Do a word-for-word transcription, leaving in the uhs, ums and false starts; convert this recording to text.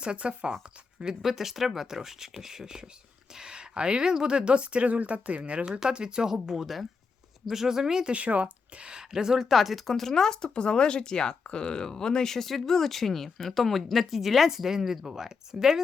Це, це факт. Відбити ж треба трошечки ще щось. А і він буде досить результативний. Результат від цього буде. Ви ж розумієте, що результат від контрнаступу залежить як? Е, Вони щось відбили чи ні? На тому, на тій ділянці, де він відбувається. Де він